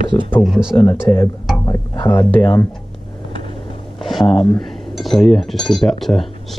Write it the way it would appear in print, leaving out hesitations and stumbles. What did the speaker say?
Because it's pulled this inner tab like hard down. So yeah, just about to